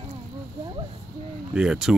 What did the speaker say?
Yeah, 2.